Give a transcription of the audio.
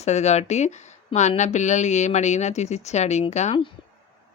కాబట్టి మా అన్న పిల్లలు ఏం అడిగినా తీసిచ్చాడు ఇంకా.